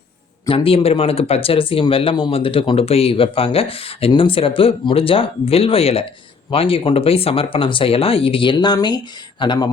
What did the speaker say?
நந்தியம்பெருமானுக்கு பச்சரிசியும் வெல்லமும் வந்துட்டு கொண்டு போய் வைப்பாங்க. இன்னும் சிறப்பு, முடிஞ்சால் வில்வ இலை வாங்கி கொண்டு போய் சமர்ப்பணம் செய்யலாம். இது எல்லாமே நம்ம.